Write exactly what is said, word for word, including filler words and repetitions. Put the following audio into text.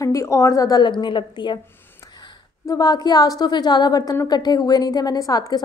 ठंडी और ज़्यादा लगने लगती है। तो बाकी आज तो फिर ज़्यादा बर्तन इकट्ठे हुए नहीं थे, मैंने साथ के।